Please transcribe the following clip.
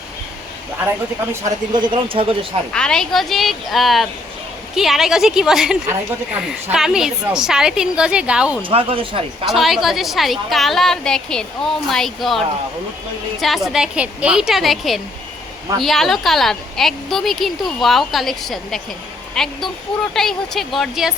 2.5 গজে কামিজ, 3.5 গজে গাউন, 6 গজে শাড়ি। 2.5 গজে কি, 2.5 গজে কি বলেন? 2.5 গজে কামিজ, কামিজ, 3.5 গজে গাউন, 6 গজে শাড়ি। 6 গজের শাড়ি। কালার দেখেন, ও মাই গড, হলুদ। জাস্ট দেখেন, এইটা দেখেন, ইয়েলো কালার, একদমই কিন্তু ওয়াও কালেকশন। দেখেন, একদম পুরোটাই হচ্ছে গর্জিয়াস।